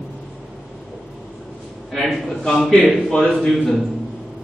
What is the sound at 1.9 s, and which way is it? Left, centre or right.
Speech, centre.